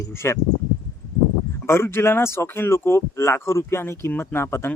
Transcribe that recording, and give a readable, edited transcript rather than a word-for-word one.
રહ્યું છે. ભરૂચ જિલ્લાના શોખીન લોકો લાખો રૂપિયાની કિંમતના પતંગ.